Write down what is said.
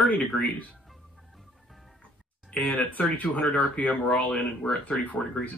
30 degrees. And at 3,200 RPM, we're all in, and we're at 34 degrees.